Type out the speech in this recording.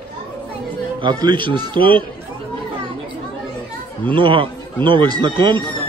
Отличный стол. Много новых знакомств.